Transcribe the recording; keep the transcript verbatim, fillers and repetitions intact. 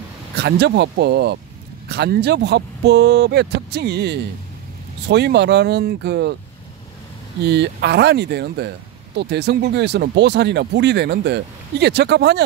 간접화법, 간접화법의 특징이 소위 말하는 그 이 아란이 되는데, 또 대승불교에서는 보살이나 불이 되는데 이게 적합하냐?